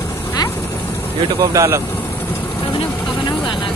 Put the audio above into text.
हैं? यूट्यूब पर डालब। कब वाला।